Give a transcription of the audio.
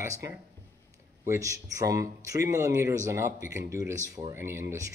Fastener, which from 3 millimeters and up, you can do this for any industry.